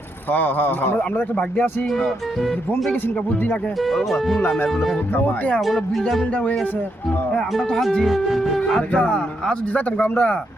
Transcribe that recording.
হ হ হ। আমরা একটা ভাগ দিয়ে আসি। বোম্বে গেছিলাম বহুত দিন আগে। ও, শুনলাম এগুলো বহুত কামাই। বহুত বলে বিল্ডার বিল্ডার হয়ে গেছে। হ্যাঁ, আমরা তো হাতছি। আচ্ছা, আজ যাইতাম গো আমরা।